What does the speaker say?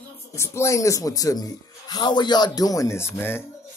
Explain this one to me. How are y'all doing this, man?